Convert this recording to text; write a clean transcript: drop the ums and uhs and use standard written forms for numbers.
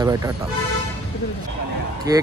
Bye tata. Cake.